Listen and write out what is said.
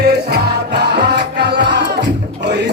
সাদা কালা।